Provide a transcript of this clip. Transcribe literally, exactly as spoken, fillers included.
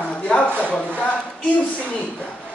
Di alta qualità infinita.